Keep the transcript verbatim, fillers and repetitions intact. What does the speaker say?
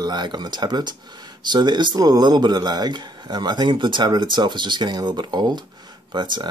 Lag on the tablet. So there is still a little bit of lag. Um, I think the tablet itself is just getting a little bit old, but